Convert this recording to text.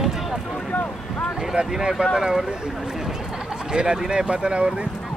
Gelatina de pata a la orden. Gelatina de pata a la orden.